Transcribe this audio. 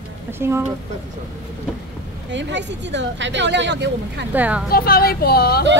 小心哦。改天拍戏记得漂亮要给我们看。对啊。多发微博。